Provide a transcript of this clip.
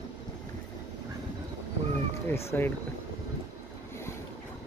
इस साइड पे।